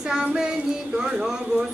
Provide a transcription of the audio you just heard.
Δεξαμενή τον λόγο.